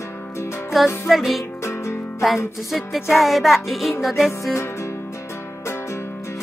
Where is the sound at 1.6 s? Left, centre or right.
Left.